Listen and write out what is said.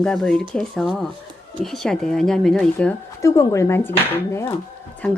장갑을 이렇게 해서 하셔야 돼요. 왜냐하면 이거 뜨거운 걸 만지기 때문에요.